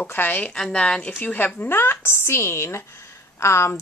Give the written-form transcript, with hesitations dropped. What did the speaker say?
Okay, and then if you have not seen